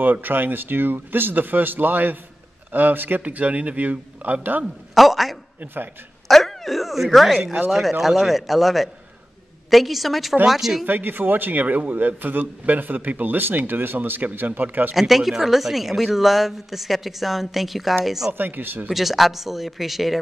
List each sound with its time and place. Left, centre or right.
0.0 s a man's voice: right
3.2 s a man's voice: right
4.9 s speech: centre
6.2 s cat: centre
8.3 s speech: centre
10.9 s a man's voice: right
11.6 s a man's voice: right
15.0 s speech: centre
18.4 s speech: right
18.9 s speech: centre